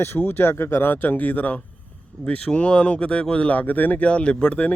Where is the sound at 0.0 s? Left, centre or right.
Left.